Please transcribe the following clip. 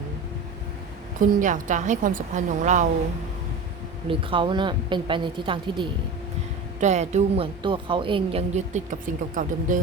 คุณอยากจะให้ความสัมพันธ์ของเรา หรือเขานะเป็นไปในทิศทางที่ดี แต่ดูเหมือนตัวเขาเองยังยึดติดกับสิ่งเก่าๆเดิมๆ